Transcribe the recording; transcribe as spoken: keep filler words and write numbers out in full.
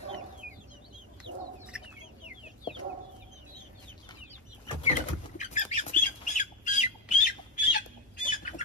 (no speech)